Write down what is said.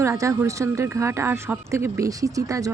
রাজা হরিশ্চন্দ্রের ঘাট। আর সব থেকে বেশি চিতা।